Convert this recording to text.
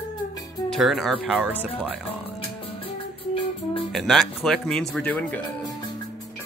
Turn our power supply on. And that click means we're doing good.